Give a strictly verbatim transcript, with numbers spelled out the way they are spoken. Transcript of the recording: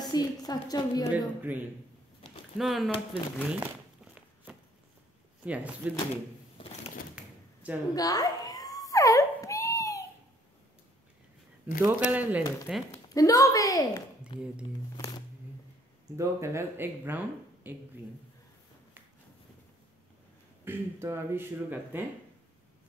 See, such a weirdo. With green. No, not with green. Yes, with green. चलो। Guys, help me. दो colour ले लेते हैं। No way. धीरे धीरे, दो कलर, एक ब्राउन, एक ग्रीन। तो अभी शुरू करते हैं।